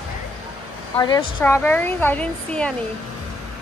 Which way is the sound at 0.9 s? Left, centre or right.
Centre.